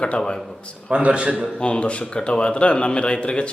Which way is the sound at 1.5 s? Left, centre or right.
Left.